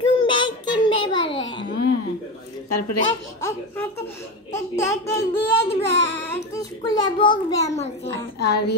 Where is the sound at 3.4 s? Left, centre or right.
Centre.